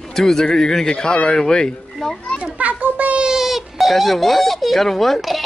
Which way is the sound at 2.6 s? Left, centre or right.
Right.